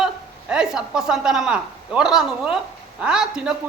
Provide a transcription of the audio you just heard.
ఏయ్ సర్ప సంతానమ్మా, ఎవడరా నువ్వు? తినకు.